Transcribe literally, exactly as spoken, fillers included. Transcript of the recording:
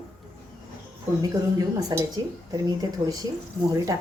फोडणी करून घेऊ मसाल्याची. तर मी इथे थोडीशी मोहरी टाक.